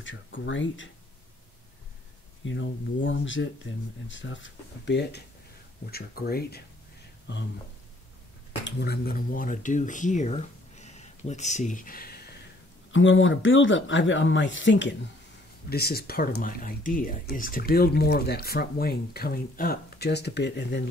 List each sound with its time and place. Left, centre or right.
0.0 s speech: left
2.4 s speech: left
8.6 s speech: left
12.9 s speech: left